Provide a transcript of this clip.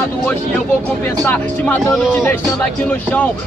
Hoje eu vou compensar, te matando, te deixando aqui no chão.